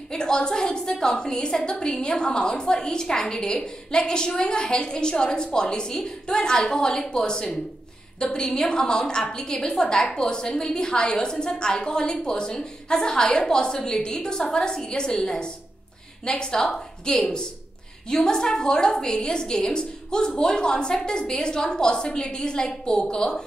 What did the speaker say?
It also helps the company set the premium amount for each candidate, like issuing a health insurance policy to an alcoholic person. The premium amount applicable for that person will be higher since an alcoholic person has a higher possibility to suffer a serious illness. Next up, games. You must have heard of various games whose whole concept is based on possibilities like poker,